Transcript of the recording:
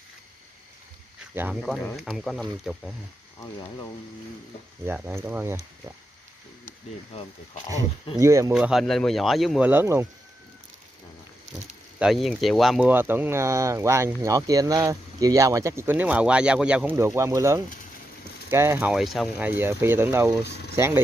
Dạ không có 50 hả? Thôi gửi luôn. Dạ em cảm ơn nha. Dạ. Đêm hôm thì khổ. Dưới mưa hên lên mưa nhỏ, dưới mưa lớn luôn. Tự nhiên chiều qua mưa tưởng qua nhỏ kia nó kêu dao mà chắc chỉ có nếu mà qua dao có dao không được, qua mưa lớn. Cái hồi xong ai giờ phi tưởng đâu sáng đi.